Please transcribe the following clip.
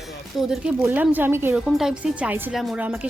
তো ওদেরকে বললাম যে আমি কীরকম টাইপসই চাইছিলাম, ওরা আমাকে।